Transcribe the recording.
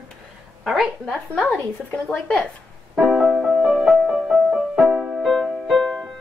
All right, that's the melody. So it's going to go like this.